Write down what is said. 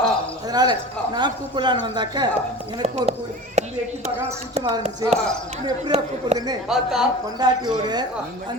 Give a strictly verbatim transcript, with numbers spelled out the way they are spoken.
அதனால நான் கூப்பிடலான்னு வந்தாக்க எனக்கு ஒரு கூ- வந்து எட்டி பார்க்கலாம் கூச்சமா இருந்துச்சு. இன்னும் எப்படியா கூப்பிடுதுன்னு பார்த்தா? பொண்டாட்டியோடு அந்த.